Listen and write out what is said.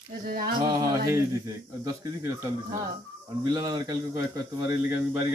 হ্যাঁ হ্যাঁ, হেই দিছে 10 কেজি করে চাল দিছে। আর বিলাল আমার কালকে কয় তোমার এই লিগে আমি বাড়ি।